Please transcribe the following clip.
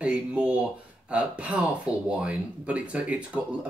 A more powerful wine, but it's got a